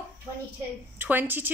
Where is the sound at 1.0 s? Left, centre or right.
Right.